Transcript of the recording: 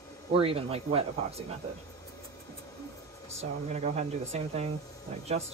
Or even like wet epoxy method. So I'm gonna go ahead and do the same thing that I just